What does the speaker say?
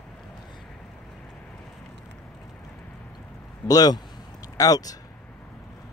Blue. Out.